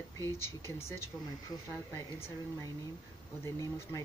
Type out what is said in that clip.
Page, you can search for my profile by entering my name or the name of my